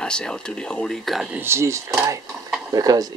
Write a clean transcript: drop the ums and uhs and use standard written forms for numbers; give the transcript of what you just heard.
Ourselves to the Holy God, Jesus Christ, because.